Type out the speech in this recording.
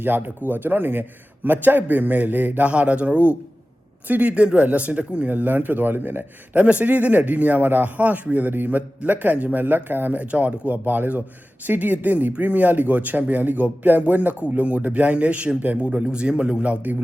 ရာတစ်ခုကကျွန်တော်အနေနဲ့မကြိုက်ပင်မဲ့လေဒါဟာဒါကျွန်တော်တို့ City အသင်းအတွက် lesson တစ်ခုအနေနဲ့ learn ဖြစ်သွားလိမ့်မယ်နဲ့။ဒါပေမဲ့ City အသင်းနဲ့ဒီနေရာမှာဒါ harsh reality လက်ခံခြင်းမဲ့လက်ခံရမယ့်အကြောင်းအရာတစ်ခုကဘာလဲဆို City အသင်းဒီ Premier League ကို Champion League ကိုပြိုင်ပွဲနှစ်ခုလုံးကိုတပြိုင်တည်းယှဉ်ပြိုင်ဖို့အတွက်လူစာရင်းမလုံလောက်သေးဘူး။